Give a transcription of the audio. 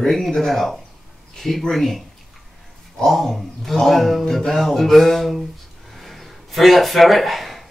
Ring the bell. Keep ringing. On, the bells. The bells. Free that ferret.